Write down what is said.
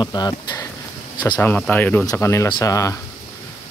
At sasama tayo doon sa kanila sa.